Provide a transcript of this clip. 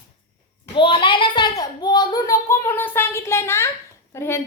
बोलायला सांग, बोलू नको म्हणून सांगितलंय ना. तर हे.